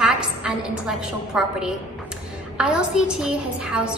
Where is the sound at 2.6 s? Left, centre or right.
Centre.